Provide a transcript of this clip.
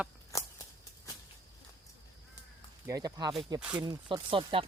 เดี๋ยวจะพาไปเก็บกินสดๆจาก